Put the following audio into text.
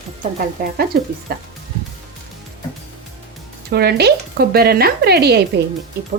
మొత్తం కలిపాక చూపిస్తా. చూడండి, కొబ్బరన్నం రెడీ అయిపోయింది. ఇప్పుడు.